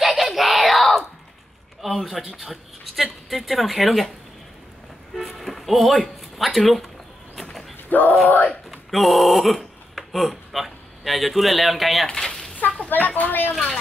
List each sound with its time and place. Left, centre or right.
0.0 s a sound: centre
1.8 s speech: centre
5.1 s music: centre
7.9 s speech: left
8.6 s speech: centre
12.1 s a sound: centre
12.9 s speech: left